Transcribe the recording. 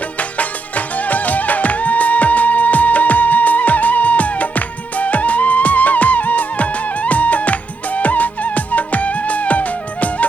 (no speech)